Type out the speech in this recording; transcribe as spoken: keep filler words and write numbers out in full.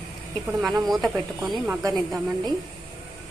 ఇప్పుడు మనం మూత పెట్టుకొని మగ్గనిద్దామండి.